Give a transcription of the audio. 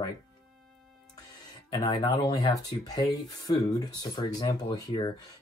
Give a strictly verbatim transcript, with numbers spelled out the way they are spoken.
Right? And I not only have to pay food, so for example here,